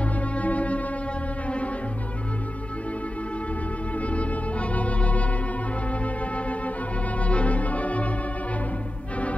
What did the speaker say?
(no speech)